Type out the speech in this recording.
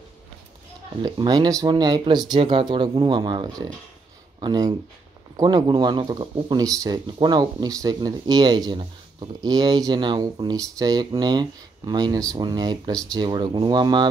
એટલે -1ને આઈ પ્લસ જે ઘાત વડે ગુણવામાં આવે છે. અને કોને ગુણવાનો? તો કે ઉપનિશ્ચયકને. કોના ઉપનિશ્ચયકને? તો એ આઈ જેના. તો કે એ આઈ જેના ઉપનિશ્ચયકને -1ને આઈ પ્લસ જે વડે ગુણવામાં આવે.